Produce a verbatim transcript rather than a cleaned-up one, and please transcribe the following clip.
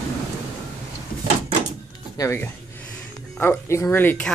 There we go. Oh, you can really catch.